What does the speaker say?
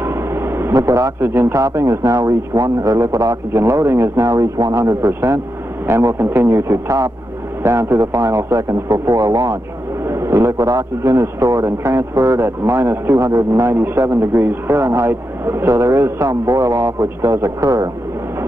Liquid oxygen topping has now reached liquid oxygen loading has now reached 100% and will continue to top down to the final seconds before launch. The liquid oxygen is stored and transferred at minus 297 degrees Fahrenheit, so there is some boil off which does occur.